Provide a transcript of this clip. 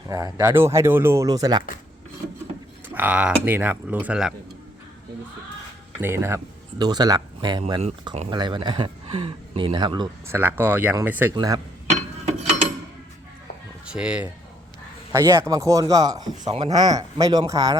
เดี๋ยวดูให้ดูรูสลัก นี่นะครับรูสลัก นี่นะครับ ดูสลักแหมเหมือนของอะไรวะเนี่ย นี่นะครับรูสลักก็ยังไม่สึกนะครับ โอเค ถ้าแยกบางโคนก็2,500ไม่รวมขานะ